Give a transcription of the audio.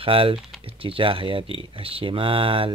خلف اتجاه يدي الشمال.